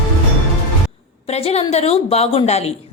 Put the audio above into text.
ప్రజలందరూ బాగుండాలి.